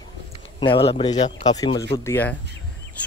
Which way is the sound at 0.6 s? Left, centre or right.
Centre.